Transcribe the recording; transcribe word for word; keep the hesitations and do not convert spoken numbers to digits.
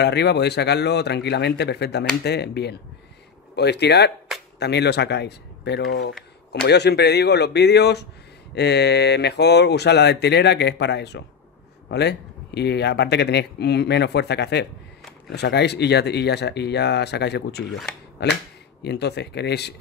Arriba podéis sacarlo tranquilamente, perfectamente bien. Podéis tirar, también lo sacáis, pero como yo siempre digo en los vídeos, eh, mejor usar la dactilera, que es para eso, ¿vale? Y aparte que tenéis menos fuerza que hacer. Lo sacáis y ya, y ya, y ya sacáis el cuchillo, ¿vale? Y entonces queréis